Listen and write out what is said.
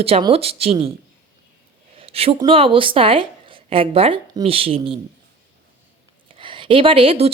চামচ চিনি। শুকনো অবস্থায় একবার মিশিয়ে নিন। এবারে 2